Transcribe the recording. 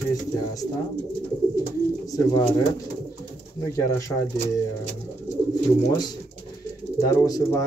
Chestia asta, să vă arăt, nu chiar așa de frumos, dar o să vă